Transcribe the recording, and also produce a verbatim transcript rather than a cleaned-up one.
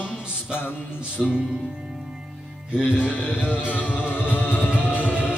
Spancil Hill.